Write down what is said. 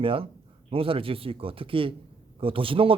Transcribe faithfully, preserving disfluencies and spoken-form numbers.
농사를 지을 수 있고 특히 그 도시농업.